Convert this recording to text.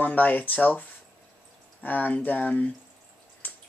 One by itself, and.